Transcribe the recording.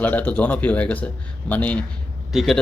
খেলাটা এত জনপ্রিয় হয়ে গেছে, মানে টিকিটের।